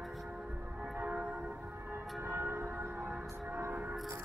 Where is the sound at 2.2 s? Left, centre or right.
Right.